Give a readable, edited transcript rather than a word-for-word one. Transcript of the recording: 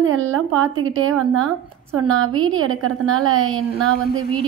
எல்லாம் பார்த்துக்கிட்டே வந்தான். ஸோ நான் வீடியோ எடுக்கிறதுனால நான் வந்து வீடியோ.